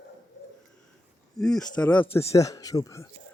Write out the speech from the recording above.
І старатися, щоб